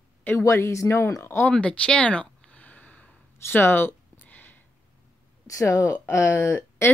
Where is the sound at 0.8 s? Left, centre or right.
Left.